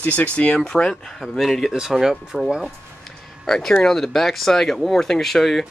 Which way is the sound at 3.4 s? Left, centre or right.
Centre.